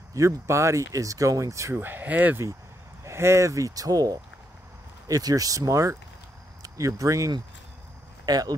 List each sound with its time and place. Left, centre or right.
0.1 s speech: right
1.8 s speech: right
3.0 s speech: right
8.3 s speech: right